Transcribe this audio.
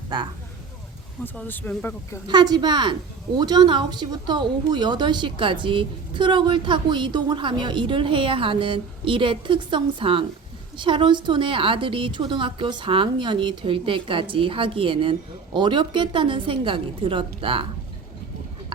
저 아저씨 맨발 걷기 하네. 하지만 오전 9시부터 오후 8시까지 트럭을 타고 이동을 하며 일을 해야 하는 일의 특성상 샤론 스톤의 아들이 초등학교 4학년이 될 때까지 하기에는 어렵겠다는 생각이 들었다.